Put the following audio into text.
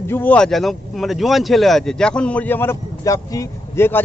যুব আছে, একদম মানে জোয়ান ছেলে আছে, যখন মর্জি আমরা যাচ্ছি যে কাজ।